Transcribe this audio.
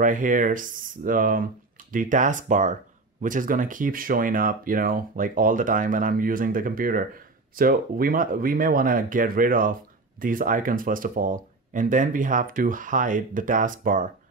Right here, the taskbar, which is going to keep showing up, like all the time when I'm using the computer. So we may want to get rid of these icons first of all, and then we have to hide the taskbar.